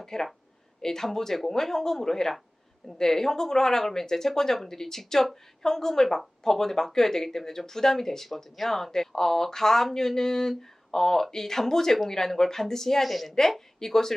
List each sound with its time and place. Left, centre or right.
0.0 s speech: centre
13.7 s speech: centre